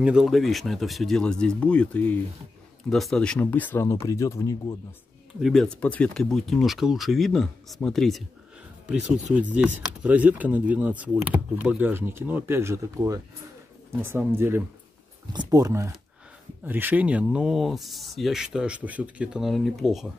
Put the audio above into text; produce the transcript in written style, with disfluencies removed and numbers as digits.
Недолговечно это все дело здесь будет, и достаточно быстро оно придет в негодность. Ребят, с подсветкой будет немножко лучше видно. Смотрите, присутствует здесь розетка на 12 вольт в багажнике. Но опять же такое, на самом деле, спорное решение. Но я считаю, что все-таки это, наверное, неплохо.